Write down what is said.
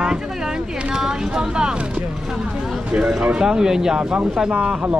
这个有人点哦，荧光棒。张元雅芳在吗？Hello。